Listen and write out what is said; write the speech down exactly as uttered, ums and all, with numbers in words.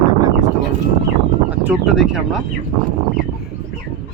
দেখলে বুঝতে পারবো। আর চোখটা দেখি আমরা।